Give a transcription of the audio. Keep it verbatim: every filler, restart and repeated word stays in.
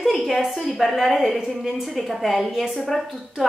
Avete richiesto di parlare delle tendenze dei capelli e soprattutto.